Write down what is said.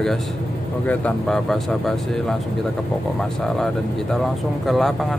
Guys. Oke, tanpa basa-basi langsung kita ke pokok masalah dan kita langsung ke lapangan.